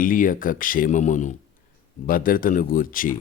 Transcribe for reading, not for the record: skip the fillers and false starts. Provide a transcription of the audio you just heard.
తల్లి యొక్క క్షేమమును, భద్రతను గూర్చి.